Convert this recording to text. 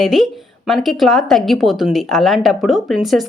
అనేది మనకి క్లాత్ తగ్గిపోతుంది. అలాంటప్పుడు ప్రిన్సెస్